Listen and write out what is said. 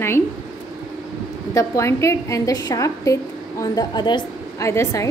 The pointed and the sharp teeth on the either side.